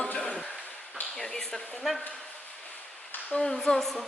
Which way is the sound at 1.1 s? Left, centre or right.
Centre.